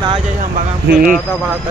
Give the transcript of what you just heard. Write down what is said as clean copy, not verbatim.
आ जाए हम बागान पूरा बड़ा।